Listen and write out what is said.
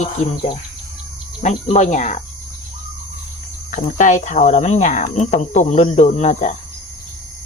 กินจ้ะ มันบ่หยาบ คันไก่เฒ่าแล้วมันหยาบ มันต้องต้มโดนๆ เนาะจ้ะ